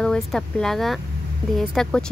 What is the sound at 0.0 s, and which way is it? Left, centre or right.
Speech, centre.